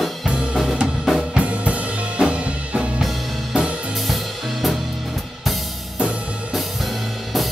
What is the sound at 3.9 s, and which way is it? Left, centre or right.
Music, centre.